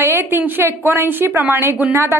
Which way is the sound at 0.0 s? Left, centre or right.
Right.